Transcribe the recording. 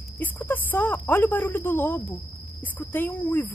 Escuta só, olha o barulho do lobo. Escutei um uivo.